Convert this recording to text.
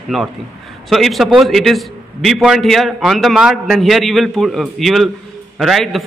Northing. So if suppose it is B point here on the mark, then here you will write the